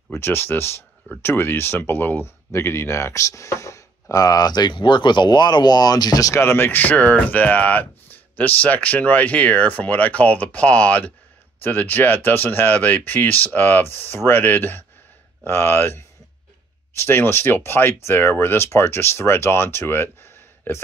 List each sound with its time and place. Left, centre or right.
0.1 s speech: left
6.3 s speech: left